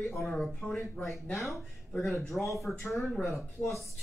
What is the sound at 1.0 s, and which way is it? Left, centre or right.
Speech, left.